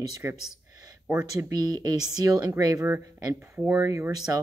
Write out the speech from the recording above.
Manuscripts, or to be a seal engraver and pour yourself.